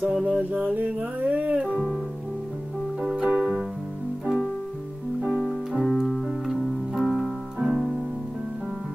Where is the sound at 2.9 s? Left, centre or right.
Centre.